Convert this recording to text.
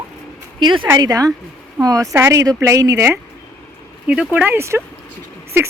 ಇದು ಸ್ಯಾರಿದಾ? ಸ್ಯಾರಿ ಇದು ಪ್ಲೈನ್ ಇದೆ. ಇದು ಕೂಡ ಎಷ್ಟು? 6.